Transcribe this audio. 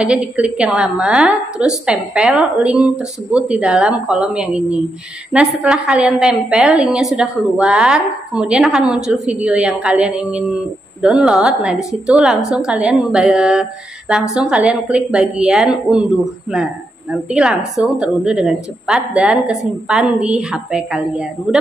Aja diklik yang lama, terus tempel link tersebut di dalam kolom yang ini. Nah, setelah kalian tempel, linknya sudah keluar, kemudian akan muncul video yang kalian ingin download. Nah, di situ langsung kalian klik bagian unduh. Nah, nanti langsung terunduh dengan cepat dan kesimpan di HP kalian. Mudah.